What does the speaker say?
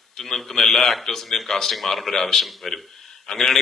നിൽക്കുന്ന എല്ലാ ആക്ടേഴ്സിന്റെയും കാസ്റ്റിംഗ് മാറേണ്ട ഒരു ആവശ്യം വരും. അങ്ങനെയാണെങ്കിൽ.